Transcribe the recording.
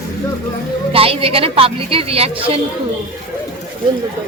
Guys, এখানে পাবলিকের reaction খুব।